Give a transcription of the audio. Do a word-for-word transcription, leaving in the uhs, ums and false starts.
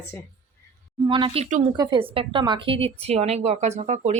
মনাকে একটু মুখে ফেস প্যাকটা মাখিয়ে দিচ্ছি, অনেক বকাঝকা করি।